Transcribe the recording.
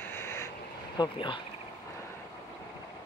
Hope you.